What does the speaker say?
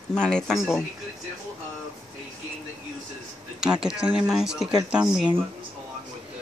Maleta Go. Aquí tiene más sticker también.